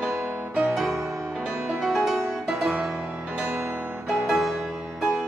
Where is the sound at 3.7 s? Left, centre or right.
Right.